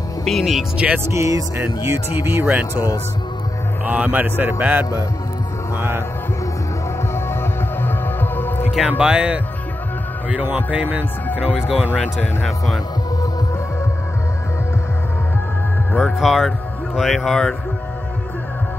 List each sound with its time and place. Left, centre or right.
0.2 s speech: centre
0.7 s speech: right
1.0 s speech: right
2.1 s speech: right
3.8 s speech: right
5.8 s speech: right
7.8 s music: left
8.8 s speech: centre
11.9 s speech: left
12.4 s speech: centre
16.0 s speech: centre